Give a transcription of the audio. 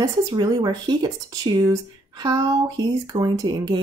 This is really where he gets to choose how he's going to engage.